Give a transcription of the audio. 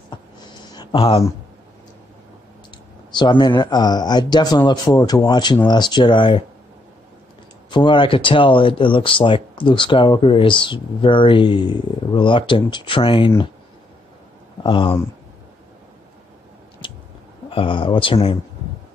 So, I mean, I definitely look forward to watching The Last Jedi. From what I could tell, it looks like Luke Skywalker is very reluctant to train, what's her name?